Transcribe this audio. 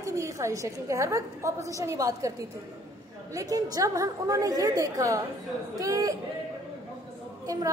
की भी ख्वाहिश है, क्योंकि हर वक्त ऑपोजिशन ही बात करती थी। लेकिन जब हम उन्होंने ये देखा कि इमरान।